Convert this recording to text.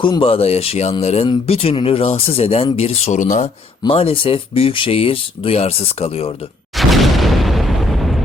Kumbağ'da yaşayanların bütününü rahatsız eden bir soruna maalesef büyükşehir duyarsız kalıyordu.